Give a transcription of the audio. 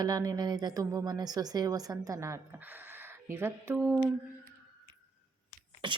ಕಲಾನಿಲಯದ ತುಂಬು ಮನೆ ಸೊಸೆ ವಸಂತ ನಾಗ್. ಇವತ್ತು.